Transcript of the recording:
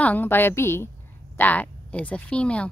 Stung by a bee, that is a female.